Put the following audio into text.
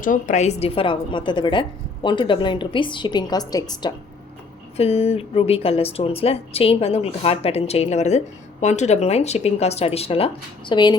கொஞ்சம் price differ ஆகும் மற்றதை விட. 1299 rupees, shipping cost extra. Full ruby colour ஸ்டோன்ஸில் chain வந்து உங்களுக்கு ஹார்ட் பேட்டர்ன் செயினில் வருது. 1299, shipping cost அடிஷ்னலாக. ஸோ வேணும்.